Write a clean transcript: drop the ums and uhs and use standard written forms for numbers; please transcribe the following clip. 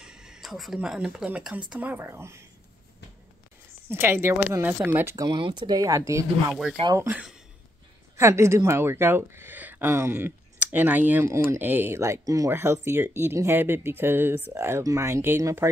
Hopefully my unemployment comes tomorrow. Okay, there wasn't nothing much going on today. I did do my workout. And I am on a like more healthier eating habit because of my engagement party.